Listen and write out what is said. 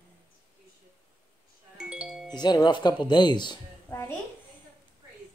He's had a rough couple days. Ready?